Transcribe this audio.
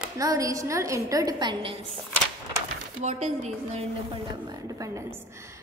Now regional interdependence. What is regional interdependence?